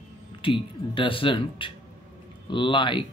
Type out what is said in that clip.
T doesn't like.